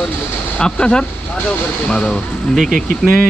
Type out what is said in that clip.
आपका सर? माधव. देखिए कितने।